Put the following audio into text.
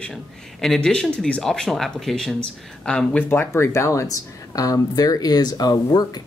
In addition to these optional applications, with BlackBerry Balance, there is a work